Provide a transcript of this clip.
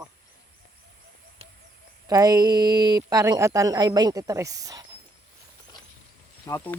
Kay paring Atan ay 23. Natubo.